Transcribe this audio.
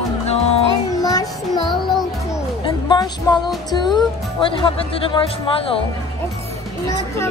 No. And marshmallow too. And marshmallow too? What happened to the marshmallow? It's not.